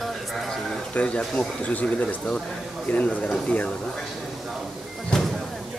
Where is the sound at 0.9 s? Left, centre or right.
Centre.